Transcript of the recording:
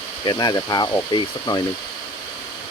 แกน่าจะพาออกไปอีกสักหน่อยหนึ่ง